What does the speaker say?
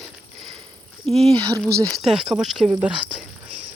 І гарбузи, те, кабачки вибирати.